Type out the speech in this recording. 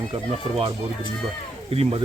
کرنا، پریوار بہت غریب آ، ایہدی مدد۔